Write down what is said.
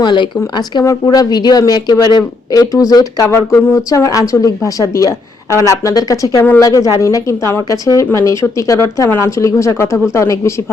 আলাইকুম। আজকে আমার পুরো ভিডিও আমি একেবারে A to Z cover করবো হচ্ছে আমার আঞ্চলিক ভাষা দিয়া। এখন আপনাদের কাছে কেমন লাগে জানি না, কিন্তু আমার কাছে মানে সত্যিকার অর্থে আমার আঞ্চলিক ভাষায় কথা বলতে অনেক বেশি ভালো।